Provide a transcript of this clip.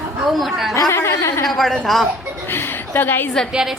બહુ મોટા. પડે, હા. તો ગાઈઝ, અત્યારે.